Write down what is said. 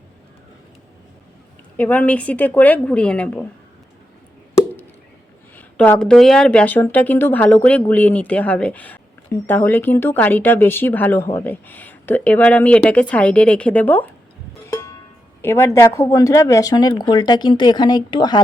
এবার মিক্সিতে করে ঘুরিয়ে নেব। টক দই আর বেসনটা কিন্তু ভালো করে গুলিয়ে নিতে হবে, তাহলে কিন্তু কারিটা বেশি ভালো হবে। তো এবার আমি এটাকে সাইডে রেখে দেব। এবার দেখো বন্ধুরা, বেসনের ঘোলটা কিন্তু এখানে একটু হালকা।